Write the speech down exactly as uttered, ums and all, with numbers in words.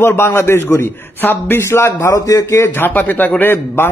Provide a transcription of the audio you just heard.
বাংলাদেশ গড়ি। ছাব্বিশ লাখ ভারতীয়কে ঝাঁটা পেটা করে।